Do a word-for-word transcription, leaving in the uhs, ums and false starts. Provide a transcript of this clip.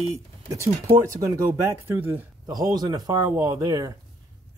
The two ports are gonna go back through the, the holes in the firewall there.